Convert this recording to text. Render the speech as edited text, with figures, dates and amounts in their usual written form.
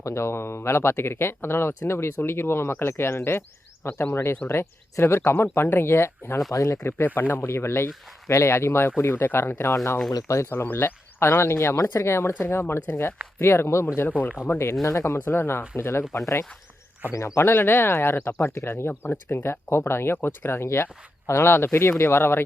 கொஞ்சம் வேலை பார்த்துக்கிருக்கேன். அதனால் ஒரு சின்ன வீடியோ சொல்லிக்கிருவாங்க மக்களுக்கு அப்படின்ட்டு நான் முன்னாடியே சொல்கிறேன். சில பேர் கமெண்ட் பண்ணுறீங்க, என்னால் பதிலுக்கு ரிப்ளை பண்ண முடியவில்லை, வேலை அதிகமாக கூடிவிட்ட காரணத்தினால் நான் உங்களுக்கு பதில் சொல்ல முடியல. அதனால் நீங்கள் மன்னிச்சிருங்க, மன்னிச்சிருங்க, மன்னிச்சிருங்க. ஃப்ரீயாக இருக்கும்போது முடிஞ்ச அளவுக்கு உங்களுக்கு கமெண்ட் என்னென்ன கமெண்ட் சொல்ல நான் முடிஞ்ச அளவுக்கு பண்ணுறேன். அப்படி நான் பண்ணலைன்னே யாரும் தப்பாக எடுத்துக்கிறாதீங்க, மன்னிச்சுக்கோங்க, கோவப்படாதீங்க, கோச்சிக்கிறாதீங்க. அதனால் அந்த பெரிய வீடியோ வர வரைக்கும்.